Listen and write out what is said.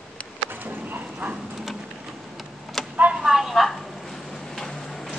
下に参ります。